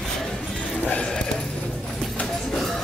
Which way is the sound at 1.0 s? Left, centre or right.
Centre.